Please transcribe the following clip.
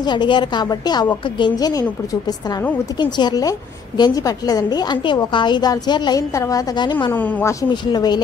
అడిగారు కాబట్టి ఆ ఒక్క గంజే నేను ఇప్పుడు చూపిస్తున్నాను. ఉతికిన చీరలే గంజి పెట్టలేదండి. అంటే ఒక 5-6 చీరలు అయిన తర్వాత కానీ మనం వాషింగ్ మిషన్లో వేయలేము.